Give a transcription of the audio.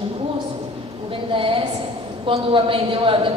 Curso, o BNDES, quando aprendeu a